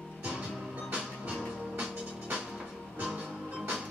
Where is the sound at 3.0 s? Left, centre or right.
Right.